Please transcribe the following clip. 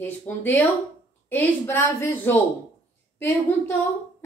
Respondeu, esbravejou. Perguntou,